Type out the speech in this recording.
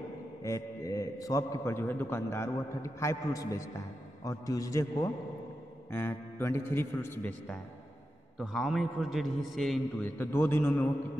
Shopkeeper जो है, दुकानदार, वो 35 फ्रूट्स बेचता है और ट्यूसडे को 23 फ्रूट्स बेचता है। तो how many fruits did he sell in 2 days? तो 2 दिनों में वो कितना